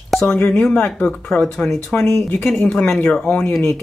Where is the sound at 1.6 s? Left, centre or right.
Centre.